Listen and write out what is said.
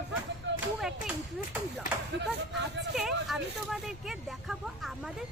খুব একটা interesting blog, because আজকে আমি তোমাদেরকে দেখাবো আমাদের।